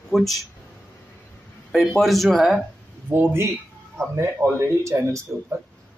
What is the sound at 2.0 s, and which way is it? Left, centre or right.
Speech, centre.